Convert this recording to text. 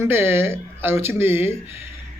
అంటే అది వచ్చింది.